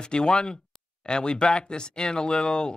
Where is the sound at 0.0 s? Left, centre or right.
Left.